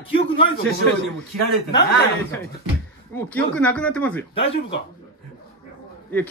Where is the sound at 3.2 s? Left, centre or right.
Centre.